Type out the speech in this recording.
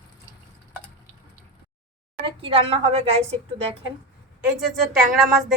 কি রান্না হবে গাইস একটু দেখেন। এই যে যে ট্যাংরা মাছ।